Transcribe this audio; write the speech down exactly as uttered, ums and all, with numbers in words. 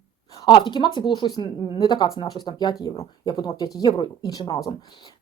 А, в T K Maxx було щось не така ціна, щось там п'ять євро. Я подумала, п'ять євро іншим разом.